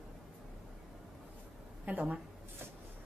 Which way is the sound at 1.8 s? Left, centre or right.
Right.